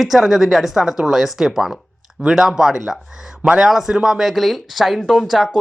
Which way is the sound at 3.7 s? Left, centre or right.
Centre.